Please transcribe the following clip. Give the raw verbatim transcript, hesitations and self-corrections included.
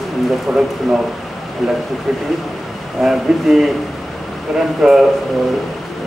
In the production of electricity. Uh, with the current uh, uh,